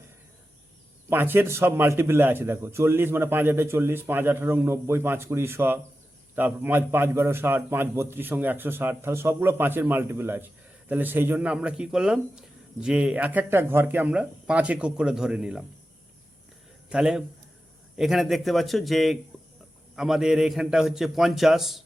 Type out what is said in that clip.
পাঁচের সব মাল্টিপলে আছে। দেখো, 40 মানে 5 আটে 40, 5 18 90, 5 20 100, তারপর 5 5 12 60, 5 32 সঙ্গে 160। তাহলে সবগুলো পাঁচের মাল্টিপল আছে। তাহলে সেই জন্য আমরা কি করলাম যে এক একটা ঘরকে আমরা 5 একক করে ধরে নিলাম। তাহলে এখানে দেখতে পাচ্ছ যে আমাদের এখানটা হচ্ছে 50।